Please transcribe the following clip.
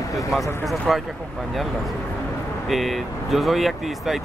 Masas que esas cosas hay que acompañarlas. Yo soy activista.